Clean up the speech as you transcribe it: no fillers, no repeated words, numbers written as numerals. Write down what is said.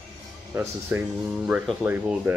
That's the same record label that